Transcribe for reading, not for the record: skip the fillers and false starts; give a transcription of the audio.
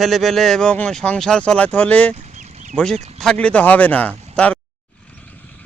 ছেলেপেলে এবং সংসার চালাতে হলে বসে থাকলে তো হবে না। তার।